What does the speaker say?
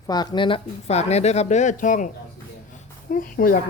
ฝากแน่นะฝากแน่เด้อครับเด้อช่อง บ่อยาก